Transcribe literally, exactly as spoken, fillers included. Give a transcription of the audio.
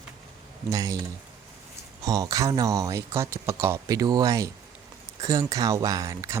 ใน ห่อข้าวน้อยก็จะประกอบไปด้วย เครื่องคาวหวานข